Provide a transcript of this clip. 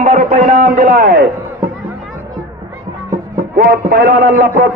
100 रुपये इनाम दिलाय. पैलवानांना.